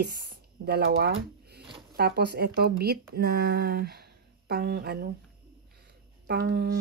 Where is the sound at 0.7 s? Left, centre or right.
Right.